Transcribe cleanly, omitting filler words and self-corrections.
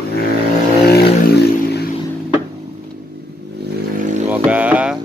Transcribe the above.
Semoga.